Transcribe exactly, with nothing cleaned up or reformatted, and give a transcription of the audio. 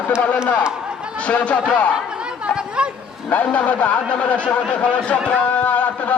পারলেন না। Sohel Chatra, nine number, আট নম্বর একশো মধ্যে খেলার চত্রা রাখতে।